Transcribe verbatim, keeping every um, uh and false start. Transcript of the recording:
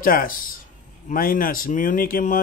પચાસ માઇનસ મ્યુની કિંમત.